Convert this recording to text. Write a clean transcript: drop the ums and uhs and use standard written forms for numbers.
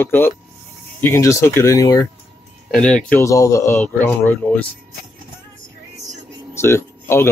Hook up. You can just hook it anywhere, and then it kills all the ground road noise. See, all gone.